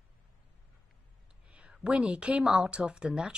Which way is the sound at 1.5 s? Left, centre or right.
Right.